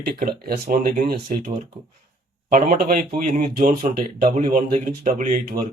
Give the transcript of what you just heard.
ఇక్కడ S1 దగ్గర నుంచి S8 వరకు. పడమట వైపు 8 జోన్స్ ఉంటాయి, W1 దగ్గర నుంచి W8 వరకు.